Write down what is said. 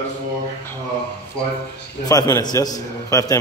For 5 minutes, yes? 5, 10.